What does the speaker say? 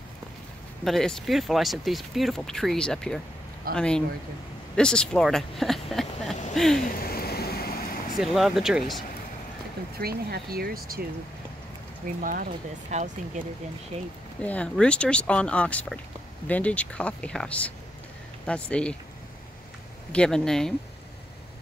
But it's beautiful. I said these beautiful trees up here. Oh, I mean, gorgeous. This is Florida. See, I love the trees. Took them 3.5 years to remodel this house and get it in shape. Yeah, Roosters on Oxford Vintage Coffee House. That's the given name.